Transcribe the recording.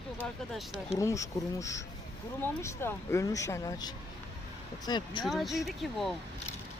Yok arkadaşlar. Kurumuş kurumuş. Kurumamış da. Ölmüş yani ağaç. Baksana hep çürümüş. Ne ağacıydı ki bu?